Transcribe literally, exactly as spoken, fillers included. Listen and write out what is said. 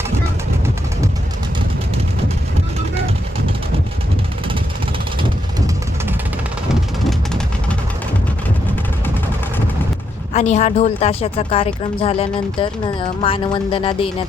आणि हा ढोल ताशाचा कार्यक्रम झाल्यानंतर न मानवंदना देण्यात.